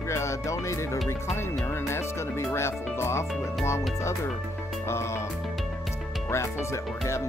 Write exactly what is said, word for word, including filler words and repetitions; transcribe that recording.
Uh, donated a recliner, and that's gonna be raffled off with, along with other uh, raffles that we're having.